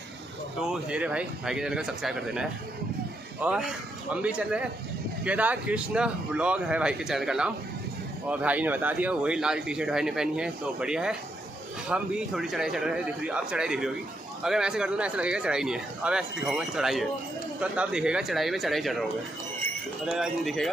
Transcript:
तो ये रे भाई, भाई के चैनल को सब्सक्राइब कर देना है। और हम भी चल रहे हैं, केदार कृष्ण व्लॉग है भाई के चैनल का नाम, और भाई ने बता दिया वही लाल टी शर्ट भाई ने पहनी है, तो बढ़िया है। हम भी थोड़ी चढ़ाई चढ़ रहे हैं, दिख रही अब चढ़ाई दिख रही होगी। अगर मैं ऐसे कर दूँ ना ऐसा लगेगा चढ़ाई नहीं है, अब ऐसे दिखाऊंगा चढ़ाई है तो तब दिखेगा चढ़ाई में चढ़ाई चढ़ रहा होगा, अदरवाइज नहीं दिखेगा।